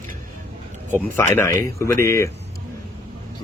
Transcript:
ผมสายไหนคุณวดี